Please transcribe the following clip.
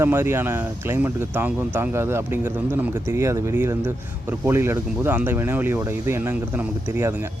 மாதிரியான கிளைமேட்டுக்கு தாங்கும் தாங்காது அப்படிங்கிறது வந்து நமக்கு தெரியாது. வெளியிலேருந்து ஒரு கோழிகள் எடுக்கும்போது அந்த இனவழியோட இது என்னங்கிறது நமக்கு தெரியாதுங்க.